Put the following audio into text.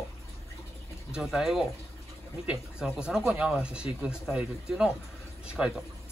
状態を見て、その子その子に合わせた飼育スタイルっていうのをしっかりと。